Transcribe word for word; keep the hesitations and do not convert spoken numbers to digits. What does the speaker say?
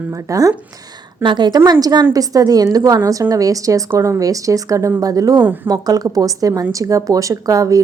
అనమాట. నాకైతే మంచిగా అనిపిస్తుంది. ఎందుకు అనవసరంగా వేస్ట్ చేసుకోవడం, వేస్ట్ చేసుకోవడం బదులు మొక్కలకు పోస్తే మంచిగా పోషక.